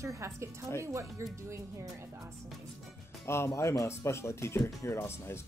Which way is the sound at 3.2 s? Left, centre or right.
Left.